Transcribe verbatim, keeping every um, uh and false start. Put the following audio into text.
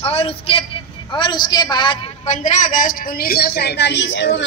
और उसके और उसके बाद पंद्रह अगस्त उन्नीस सौ सैंतालीस को।